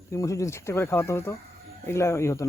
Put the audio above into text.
কৃমি ওষুধ যদি ঠিকঠাক করে খাওয়াতে হতো, এগুলা ই হতো না।